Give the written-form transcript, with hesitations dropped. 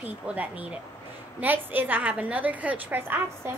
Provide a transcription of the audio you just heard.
People that need it. Next is I have another Coach purse. I have so